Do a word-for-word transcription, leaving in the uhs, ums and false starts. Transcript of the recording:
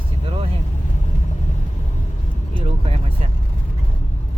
Дороги і рухаємося.